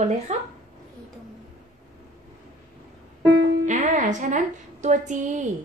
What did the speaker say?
เลยครับ ฉะนั้นตัว G